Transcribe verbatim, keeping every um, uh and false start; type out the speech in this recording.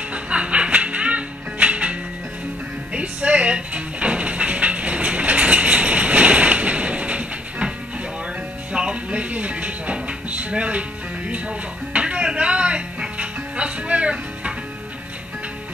He said, darn dog licking, You just hold on. Smelly, you just hold on. You're gonna die. I swear.